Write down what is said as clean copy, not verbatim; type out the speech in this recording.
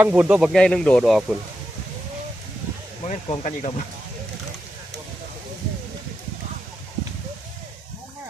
งพุ่นตัวบักใหญ่หนึงโดดออกพุ่น มันเป็นโกงกันอีกแล้วบ่